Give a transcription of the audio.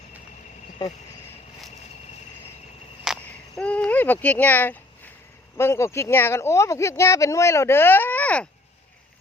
เอ้ย บักพริกหญ้า เบิ่งบักพริกหญ้ากัน โอ้ บักพริกหญ้าเป็นหน่วยแล้วเด้อ